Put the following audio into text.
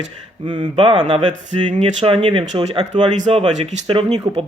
Ba, nawet nie trzeba, nie wiem, czegoś aktualizować, jakichś sterowników.